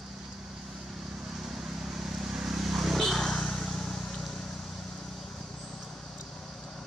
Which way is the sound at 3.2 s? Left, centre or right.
Centre.